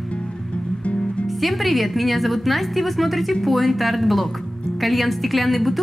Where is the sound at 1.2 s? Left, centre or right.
Centre.